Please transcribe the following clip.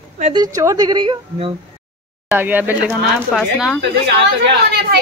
मैं तो चोर दिख रही हूँ। नो। आ गया बिल दिखाना पास ना।